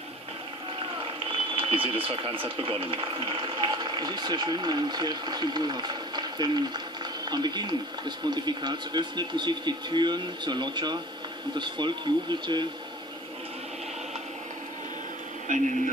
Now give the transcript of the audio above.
Die Sedisvakanz hat begonnen. Es ist sehr schön und sehr symbolhaft, denn am Beginn des Pontifikats öffneten sich die Türen zur Loggia und das Volk jubelte. Einen